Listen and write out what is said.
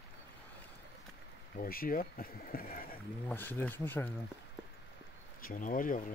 Vahşi ya. Vahşileşmiş aynen. Canavar yavru.